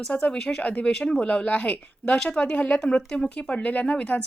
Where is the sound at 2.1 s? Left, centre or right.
Centre.